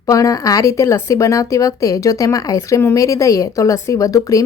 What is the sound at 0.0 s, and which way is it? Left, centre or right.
A woman's voice, left.